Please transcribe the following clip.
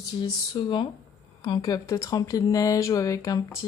J'utilise souvent, donc peut-être rempli de neige ou avec un petit